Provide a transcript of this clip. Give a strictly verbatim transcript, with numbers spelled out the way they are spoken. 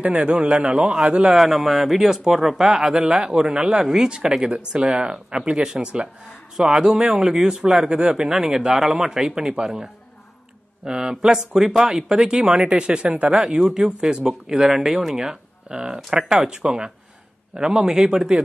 எதுவும் இல்லைனாலும் அதில் நம்ம வீடியோஸ் போடுறப்ப அதில் ஒரு நல்ல ரீச் கிடைக்குது சில அப்ளிகேஷன்ஸில். ஸோ அதுவுமே உங்களுக்கு யூஸ்ஃபுல்லாக இருக்குது அப்படின்னா நீங்கள் தாராளமாக ட்ரை பண்ணி பாருங்கள். ப்ளஸ் குறிப்பாக இப்போதைக்கு மானிட்டைசேஷன் தர யூடியூப், ஃபேஸ்புக் இதை ரெண்டையும் நீங்கள் கரெக்டாக வச்சுக்கோங்க. ரொம்ப மிகைப்படுத்தி.